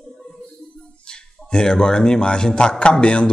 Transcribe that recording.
E agora a minha imagem está cabendo.